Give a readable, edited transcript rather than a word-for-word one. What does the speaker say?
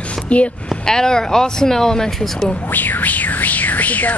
Yeah. At our awesome elementary school.